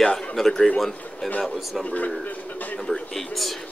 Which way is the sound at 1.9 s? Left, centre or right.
Left.